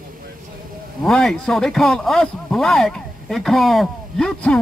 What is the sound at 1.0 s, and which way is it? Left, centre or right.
Speech, centre.